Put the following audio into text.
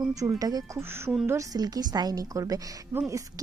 এবং চুলটাকে খুব সুন্দর সিল্কি শাইনি করবে এবং।